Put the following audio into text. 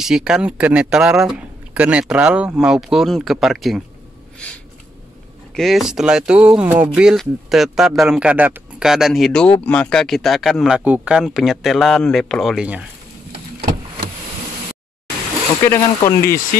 Posisikan ke netral maupun ke parking. Oke, setelah itu mobil tetap dalam keadaan hidup, maka kita akan melakukan penyetelan level olinya. Oke, dengan kondisi